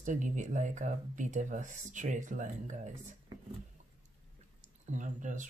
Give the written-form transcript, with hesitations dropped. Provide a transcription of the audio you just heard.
To give it like a bit of a straight line, guys. And I'm just